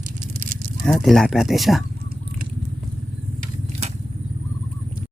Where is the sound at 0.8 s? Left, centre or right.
Centre.